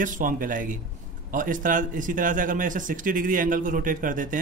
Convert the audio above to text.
Form कहलाएगी। और इसी तरह से अगर मैं इसे 60 डिग्री एंगल को रोटेट कर देते हैं।